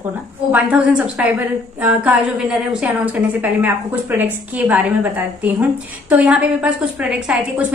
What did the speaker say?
ना। वो 1000 सब्सक्राइबर का जो विनर है उसे अनाउंस करने से पहले मैं आपको कुछ प्रोडक्ट्स के बारे में बताती हूँ। तो यहाँ पे मेरे पास कुछ प्रोडक्ट्स आए थे, कुछ।